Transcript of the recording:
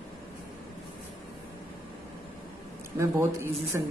मैं बहुत इजी।